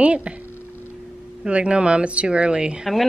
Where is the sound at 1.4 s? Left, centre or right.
Right.